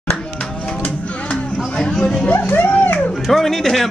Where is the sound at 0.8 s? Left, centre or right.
Left.